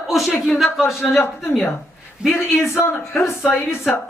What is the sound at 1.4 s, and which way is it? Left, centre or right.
Speech, centre.